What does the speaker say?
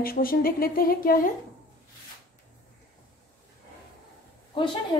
Next question देख लेते हैं क्या है। क्वेश्चन है।